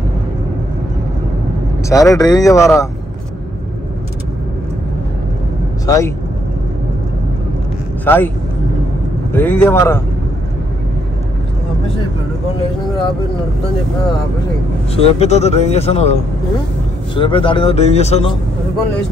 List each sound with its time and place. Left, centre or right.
1.9 s speech: centre
5.9 s speech: centre
8.0 s a man's voice: centre
9.3 s speech: centre
15.0 s speech: centre